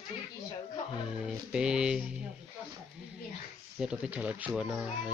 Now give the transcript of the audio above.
Peb nyob rau teb chaws Los Tsuas no.